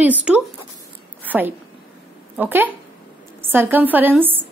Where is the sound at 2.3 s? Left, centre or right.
Centre.